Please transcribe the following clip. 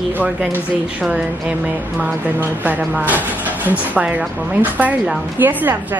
Organization, eme, mga ganun, para ma-inspire ako. Ma-inspire lang. Yes, love.